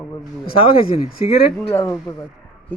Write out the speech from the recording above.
সাবা খাইছে নি? সিগারেট?